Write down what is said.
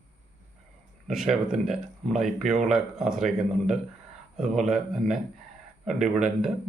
നിക്ഷേപത്തിന്റെ നമ്മുടെ IPOകളെ ആശ്രയിക്കുന്നുണ്ട്. അതുപോലെ തന്നെ ഡിവിഡൻഡ്.